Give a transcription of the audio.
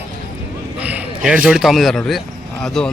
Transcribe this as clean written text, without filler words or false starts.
ಎರಡು ಜೋಡಿ ತೊಗೊಂಬಂದಿದ್ದಾರೆ ನೋಡ್ರಿ. ಅದು.